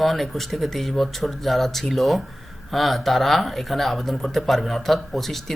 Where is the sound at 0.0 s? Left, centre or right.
Centre.